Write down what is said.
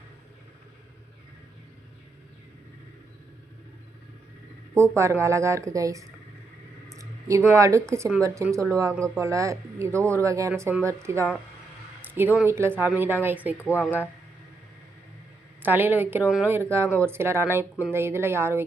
பூ பாருங்கள், அழகாக இருக்குது கைஸ். இதுவும் அடுக்கு செம்பருத்தின்னு சொல்லுவாங்க போல். இதுவும் ஒரு வகையான செம்பருத்தி தான். இதுவும் வீட்டில் சாமிக்கு தான் கைஸ் வைக்குவாங்க. தலையில் வைக்கிறவங்களும் இருக்காங்க ஒரு சிலர். ஆனால் இப்போ இந்த இதில் யாரும்.